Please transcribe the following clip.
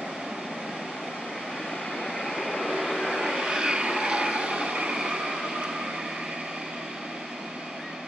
(no speech)